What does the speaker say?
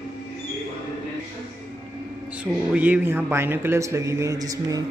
सो ये भी यहाँ बाइनोकुलर्स लगी हुई हैं जिसमें।